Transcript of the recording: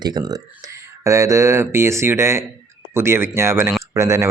എത്തിക്കുന്നത്. അതായത് PSCയുടെ പുതിയ വിജ്ഞാപനങ്ങൾ ഉടൻ തന്നെ.